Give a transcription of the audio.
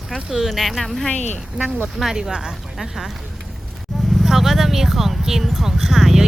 ก็คือแนะนำให้นั่งรถมาดีกว่านะคะ เขาก็จะมีของกินของขายเยอะ